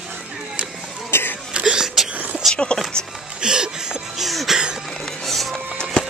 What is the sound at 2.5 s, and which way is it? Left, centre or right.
Speech, left.